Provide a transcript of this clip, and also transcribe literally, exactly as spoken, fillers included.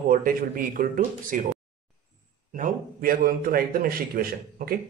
Voltage will be equal to zero. Now we are going to write the mesh equation. Okay.